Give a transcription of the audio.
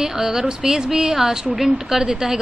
अगर स्पेस भी स्टूडेंट कर देता है।